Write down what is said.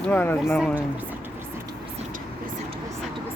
Versace, Versace, Versace, Versace, Versace, Versace.